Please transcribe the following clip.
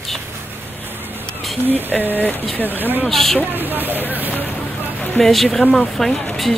Puis il fait vraiment chaud. Mais j'ai vraiment faim. Puis